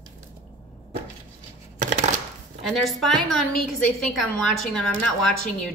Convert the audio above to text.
And they're spying on me because they think I'm watching them. I'm not watching you,